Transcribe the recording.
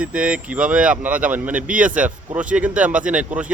কিভাবে আপনারা যাবেন, মানে বিএসএফ, ক্রোয়েশিয়া কিন্তু এম্বাসি নেই, ক্রোয়েশিয়া।